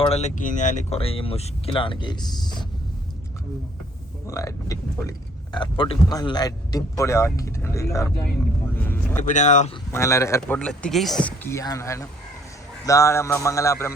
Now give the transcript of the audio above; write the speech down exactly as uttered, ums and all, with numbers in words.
റോഡിലേക്ക് കഴിഞ്ഞാൽ കുറേ മുഷ്കിലാണ് ഗെയ്സ്. നല്ല അടിപൊളി എയർപോർട്ട് ഇപ്പൊ നല്ല അടിപൊളി ആക്കിയിട്ടുണ്ട്. ഇപ്പൊ ഞങ്ങൾ മംഗലാപുരം എയർപോർട്ടിലെത്തി ഗെയ്സ്. കിയാണ്. ഇതാണ് നമ്മളെ മംഗലാപുരം.